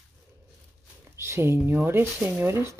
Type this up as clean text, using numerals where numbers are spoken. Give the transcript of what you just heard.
Señores, señores.